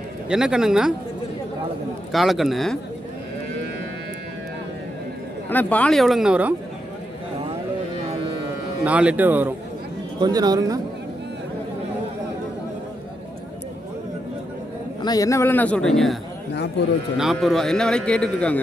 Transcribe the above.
என்ன கண்ணுங்கண்ணா? காளைக்கண்ணு. அண்ணா பால் எவ்வளோங்கண்ணா வரும்? 4 லிட்டர் வரும். கொஞ்சம் வருங்கண்ணா. அண்ணா என்ன விலைண்ணா சொல்கிறீங்க? 40 ரூபா. 40 ரூபா. என்ன விலை கேட்டுட்டு இருக்காங்க?